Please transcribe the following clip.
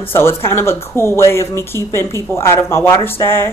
So it's kind of a cool way of me keeping people out of my water stash.